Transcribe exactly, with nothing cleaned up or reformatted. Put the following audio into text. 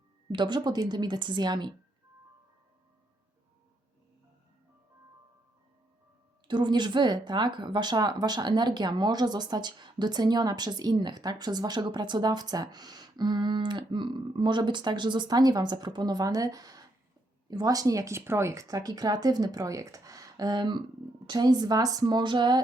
Dobrze podjętymi decyzjami. Tu również Wy, tak? Wasza, wasza energia może zostać doceniona przez innych, tak? Przez Waszego pracodawcę. Mm, może być tak, że zostanie Wam zaproponowany właśnie jakiś projekt, taki kreatywny projekt. Część z Was może